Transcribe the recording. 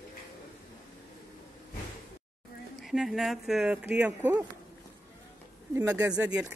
حنا هنا في Clignancourt، les magasins ديال.